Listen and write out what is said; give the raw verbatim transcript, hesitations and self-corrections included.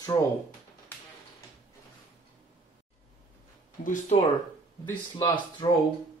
Row. We store this last row.